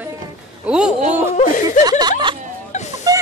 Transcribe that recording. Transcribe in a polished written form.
Ooh, ooh.